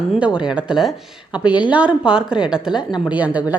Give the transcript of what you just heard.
அந்த ஒரு இடத்துல, அப்படி எல்லாரும் பார்க்குற இடத்துல நம்முடைய அந்த விளக்கு.